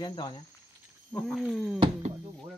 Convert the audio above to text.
Hantarnya.